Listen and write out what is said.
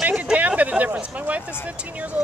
Make a damn bit of difference. My wife is 15 years old.